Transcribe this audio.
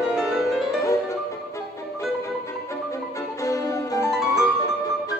(no speech)